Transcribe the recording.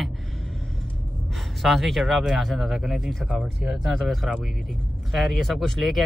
सांस भी चढ़ रहा, आप लोग यहाँ से अंदाज़ा करें, इतनी थकावट थी और इतना तबीयत ख़राब हुई हुई थी। खैर ये सब कुछ लेके।